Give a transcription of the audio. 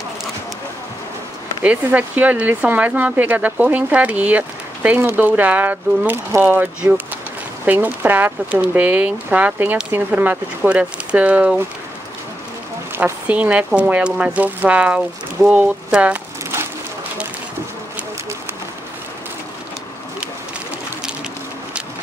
Esses aqui, olha, eles são mais numa pegada correntaria. Tem no dourado, no ródio, tem no prata também, tá? Tem assim no formato de coração, assim, né, com o elo mais oval, gota.